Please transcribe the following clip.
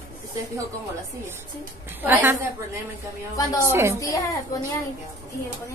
Usted fijó cómo lo hacía. Sí. Por ese es el problema en camión. Cuando mis tías se ponían y le ponían.